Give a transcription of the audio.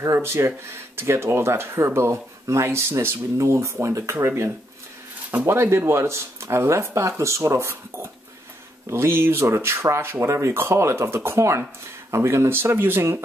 Herbs here to get all that herbal niceness we're known for in the Caribbean. And what I did was I left back the sort of leaves or the trash or whatever you call it of the corn, and we're going to, instead of using